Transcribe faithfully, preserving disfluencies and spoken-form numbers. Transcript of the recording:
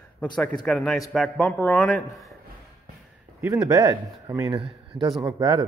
Looks like it's got a nice back bumper on it. Even the bed, I mean, it doesn't look bad at